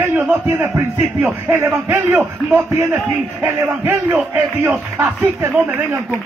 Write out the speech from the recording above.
No tiene principio, el evangelio no tiene fin, el evangelio es Dios. Así que no me vengan con